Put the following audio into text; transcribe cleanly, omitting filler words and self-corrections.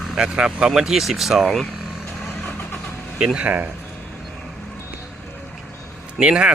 นะครับของวันที่ 12 เป็น5เน้น5